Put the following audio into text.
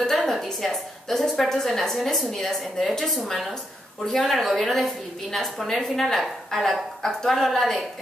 En otras noticias, dos expertos de Naciones Unidas en Derechos Humanos urgieron al gobierno de Filipinas poner fin a la actual ola de